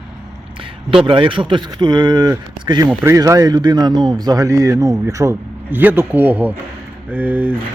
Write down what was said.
Добре, а якщо хтось, скажімо, приїжджає людина, ну, взагалі, ну, якщо є до кого,